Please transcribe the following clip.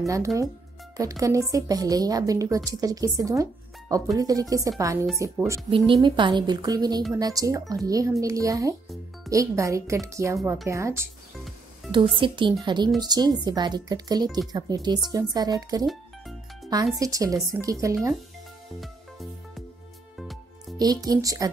ना धोएं। कट करने से पहले ही आप भिंडी को अच्छी तरीके से धोएं और पूरी तरीके से पानी से पोंछ। भिंडी में पानी बिल्कुल भी नहीं होना चाहिए। और ये हमने लिया है एक बारीक कट किया हुआ प्याज, 2 से 3 हरी मिर्ची, इसे बारीक कट कर ले, तीखा अपने टेस्ट के अनुसार ऐड करें। 5 से 6 लहसुन की कलियां, 1 इंच।